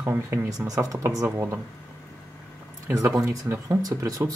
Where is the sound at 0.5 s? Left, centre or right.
Right.